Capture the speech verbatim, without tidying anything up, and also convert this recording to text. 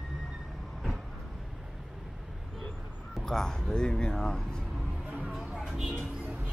قهوه میاد.